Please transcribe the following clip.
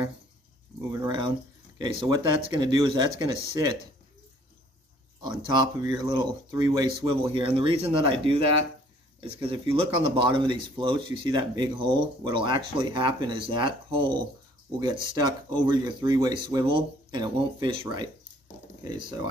Moving around. Okay, so what that's going to do is that's going to sit on top of your little three-way swivel here. And the reason that I do that is because if you look on the bottom of these floats, you see that big hole. What'll actually happen is that hole will get stuck over your three-way swivel and it won't fish right. Okay, so